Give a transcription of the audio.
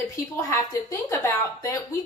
People have to think about that we